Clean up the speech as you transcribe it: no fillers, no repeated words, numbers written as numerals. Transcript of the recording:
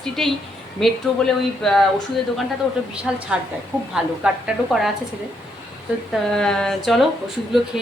স্ট্রিটেই metro বলে ওই ওষুধের দোকানটা, তো ওটা বিশাল ছাড় দেয়, খুব ভালো, কার্ড টার্ডও করা আছে ছেলে। তো চলো ওষুধগুলো খেয়ে।